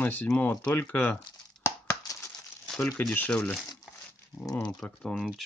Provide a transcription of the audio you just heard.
Седьмого только дешевле. Ну, так-то он ничего.